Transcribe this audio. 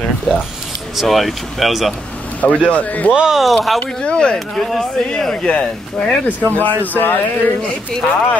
Yeah. So like that was a. How we doing? Whoa, how we doing? Good to see you again. Well, I had to come by and say hey. Hey, Peter. Hi.